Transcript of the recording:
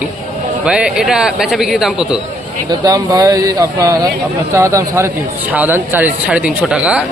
ভাই, এটা বেচা বিক্রির দাম কত? এটার দাম ভাই আপনার চা দাম 350। সাধারণ 350 টাকা।